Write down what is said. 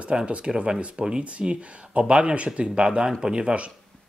Dostałem to skierowanie z policji. Obawiam się tych badań, ponieważ